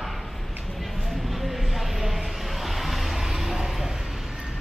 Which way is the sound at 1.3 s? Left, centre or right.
Centre.